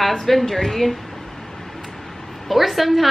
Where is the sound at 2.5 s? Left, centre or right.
Centre.